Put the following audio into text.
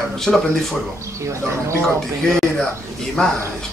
Yo lo prendí fuego, lo rompí con tijera y más.